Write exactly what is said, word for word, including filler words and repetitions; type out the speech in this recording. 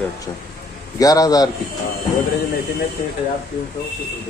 अच्छा, ग्यारह हजार की। हाँ, गोदरेज में इसी में तेईस हजार तीन सौ कुछ।